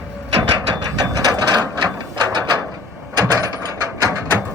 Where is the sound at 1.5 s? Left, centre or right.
Right.